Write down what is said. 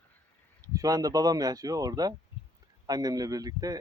Şu anda babam yaşıyor orada. Annemle birlikte.